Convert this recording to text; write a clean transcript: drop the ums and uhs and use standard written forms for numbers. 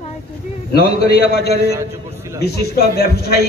নলগড়িয়া বাজারের বিশিষ্ট ব্যবসায়ী।